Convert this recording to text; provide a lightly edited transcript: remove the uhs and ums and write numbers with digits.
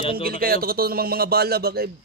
Kung gili kaya ato kato namang mga bala ba kay.